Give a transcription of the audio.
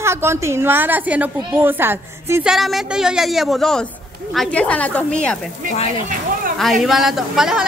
A continuar haciendo pupusas. Sinceramente yo ya llevo dos. Aquí están las dos mías, pe. ¿Cuáles? Ahí van las dos. ¿Cuáles son